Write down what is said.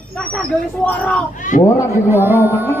Rasa gawe swara. Ora ki swara meneng.